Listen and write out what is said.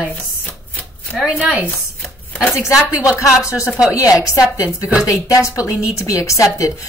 Nice. Very nice. That's exactly what cops are supposed... Yeah, acceptance, because they desperately need to be accepted.